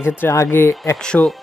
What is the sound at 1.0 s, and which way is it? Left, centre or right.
Speech, centre.